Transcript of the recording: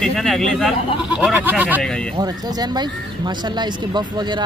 है अगले साल और अच्छा करेगा ये। और अच्छा जैन भाई माशाल्लाह इसके बफ वगैरह।